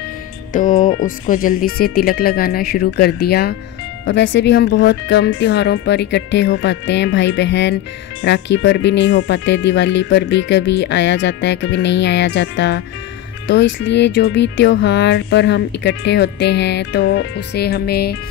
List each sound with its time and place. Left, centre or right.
0.5 s speech: left